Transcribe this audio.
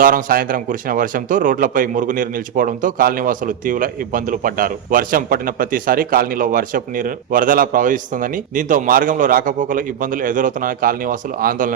బుధవారం సాయంత్రం కురిసిన వర్షంతో రోడ్లపై మురుగునీరు నిలిచిపోవడంతో కాలనీవాసులు తీవ్ర ఇబ్బందులు పడ్డారు. వర్షం పడిన ప్రతిసారి కాలనీలో వర్షపు నీరు వరదలా ప్రవహిస్తుందని, దీంతో మార్గంలో రాకపోకలు ఇబ్బందులు ఎదురవుతున్నాయని కాలనీవాసులు ఆందోళన.